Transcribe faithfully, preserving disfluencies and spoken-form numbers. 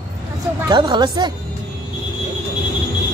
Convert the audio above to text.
كم خلصت؟